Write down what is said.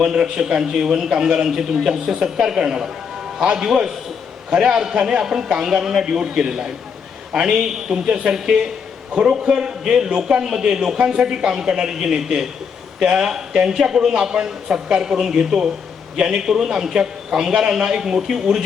वनरक्षकांचे, one कामगारांचे तुमच्या हस्ते सत्कार करणार आहोत. हा दिवस खऱ्या अर्थाने आपण कामगारांना डिवोट केलेला आहे आणि तुमच्यासारखे खरोखर जे लोकांमध्ये लोकांसाठी काम करणारे जे नेते आहेत त्यांच्याकडून आपण सत्कार करून घेतो, जेणेकरून आमच्या कामगारांना एक मोठी ऊर्जा.